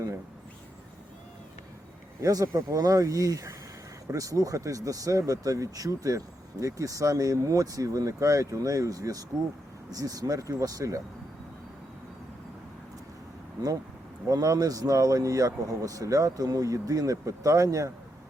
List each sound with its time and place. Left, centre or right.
2.2 s speech: right
14.3 s speech: right